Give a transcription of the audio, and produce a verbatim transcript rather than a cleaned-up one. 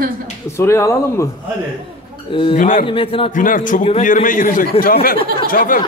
Soruyu alalım mı? Hadi. Güner, Ee, aynı Metin Akpınar gibi Güner çabuk bir yerime göbek mi? girecek. Cafer, Cafer.